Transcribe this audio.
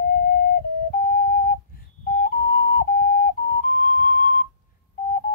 (no speech)